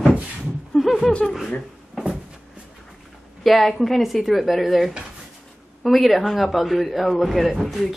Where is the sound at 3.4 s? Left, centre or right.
Centre.